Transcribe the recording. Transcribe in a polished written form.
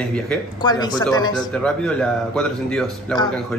Viajé. ¿Cuál visa tenés? Bastante rápido, la 462, la Work and Holiday.